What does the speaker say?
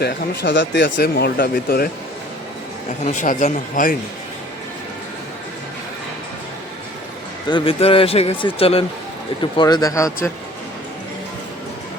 এখনো সাজাতে আছে মলটা, ভিতরে এখনো সাজানো হয়নি। তো ভিতরে এসে গেছি, চলেন একটু পরে দেখা হচ্ছে।